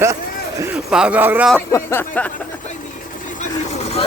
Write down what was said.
เป่าสองรอบ ไม่ค่อยมีฝุ่นวะ